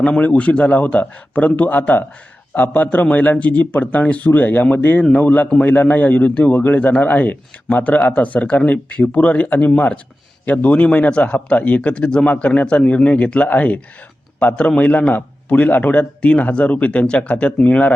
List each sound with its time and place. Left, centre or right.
0.0 s a man's voice: centre